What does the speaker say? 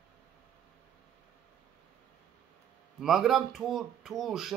მაგრამ თუ.